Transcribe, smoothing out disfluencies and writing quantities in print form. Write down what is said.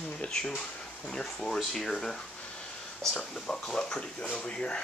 Get you on your floors here. They're starting to buckle up pretty good over here.